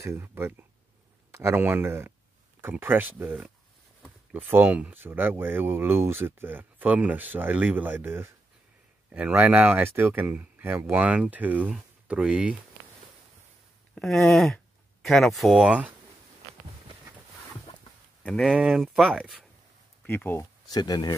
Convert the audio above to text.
To, but I don't want to compress the foam, so that way it will lose its firmness. So I leave it like this. And right now I still can have 1, 2, 3, kind of 4, and then 5 people sitting in here.